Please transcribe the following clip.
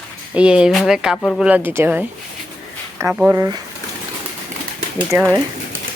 এইভাবে কাপড়গুলো দিতে হয়, কাপড় দিতে হবে।